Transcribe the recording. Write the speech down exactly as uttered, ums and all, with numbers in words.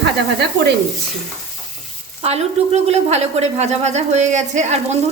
ভাজা ভাজা করে নিচ্ছি। আলুর টুকরোগুলো ভালো করে ভাজা ভাজা হয়ে গেছে। আর বন্ধু।